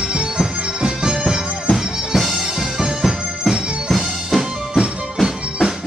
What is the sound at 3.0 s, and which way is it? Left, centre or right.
Music, centre.